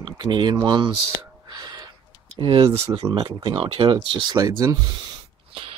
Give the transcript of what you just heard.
Canadian ones is this little metal thing out here. It just slides in.